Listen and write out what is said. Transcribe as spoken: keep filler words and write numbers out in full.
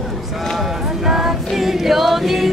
Osanna, figlio di